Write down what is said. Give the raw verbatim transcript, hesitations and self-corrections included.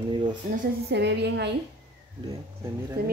Amigos. No sé si se ve bien ahí. Bien, se mira. Se